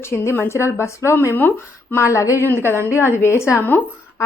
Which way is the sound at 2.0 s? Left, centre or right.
Left.